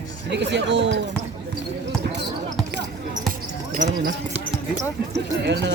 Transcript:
Hindi kasi ako, ano, alam mo na. Meron na.